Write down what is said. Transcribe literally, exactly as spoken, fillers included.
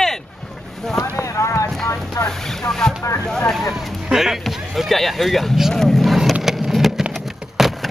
In. Time in. All right, time starts. You still got thirty seconds. Ready? Okay, yeah, here we go.